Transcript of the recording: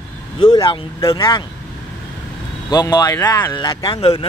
Vui lòng đừng ăn. Còn ngoài ra là cá ngừ.